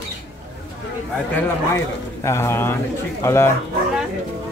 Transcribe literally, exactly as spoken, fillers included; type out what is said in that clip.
Esta es la Mayra. Ajá. Hola. Hola.